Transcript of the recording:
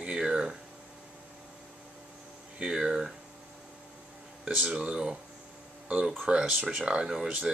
Here, here. This is a little crest, which I know is there.